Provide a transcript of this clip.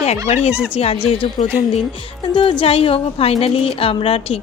একবারই এসেছি, আজ যেহেতু প্রথম দিন। তো যাই হোক, ফাইনালি আমরা ঠিক।